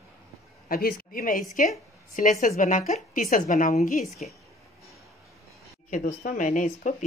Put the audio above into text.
अभी मैं इसके स्लाइसेस बनाकर पीसेस बनाऊंगी इसके। देखिए दोस्तों, मैंने इसको।